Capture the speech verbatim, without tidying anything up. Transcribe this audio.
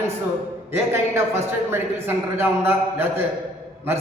A kind of first aid medical సెంటర్గా ఉందా లేకపోతే?